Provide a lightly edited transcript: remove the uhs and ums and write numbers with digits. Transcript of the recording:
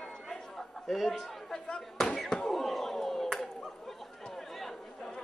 Head.